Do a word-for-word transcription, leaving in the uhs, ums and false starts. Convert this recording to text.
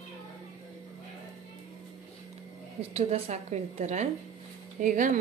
ಇಷ್ಟುದ ಸಾಕು ಈ ಥರ. ಈಗ.